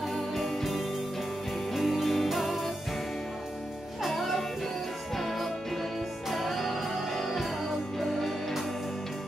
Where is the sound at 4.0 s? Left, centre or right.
Centre.